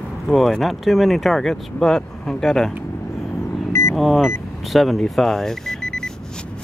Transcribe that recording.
Boy, not too many targets, but I got a 75.